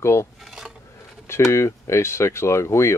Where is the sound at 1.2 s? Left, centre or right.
Left.